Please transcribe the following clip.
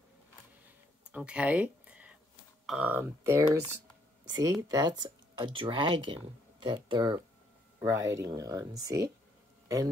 Okay. There's, see, that's a dragon that they're riding on, see? And